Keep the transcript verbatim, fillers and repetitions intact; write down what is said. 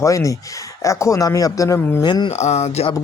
হয়নি। এখন আমি আপনাদের মেন যে।